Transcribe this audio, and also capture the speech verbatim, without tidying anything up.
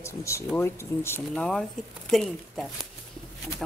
vinte e oito, vinte e nove, trinta. Então,